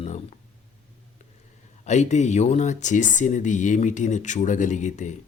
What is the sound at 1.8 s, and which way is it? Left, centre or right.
Speech, left.